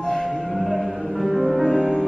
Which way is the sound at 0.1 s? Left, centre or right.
Centre.